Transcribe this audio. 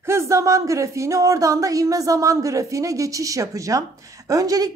Hız zaman grafiğine, oradan da ivme zaman grafiğine geçiş yapacağım. Öncelikle